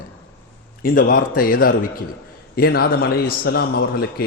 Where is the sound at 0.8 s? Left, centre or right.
Left.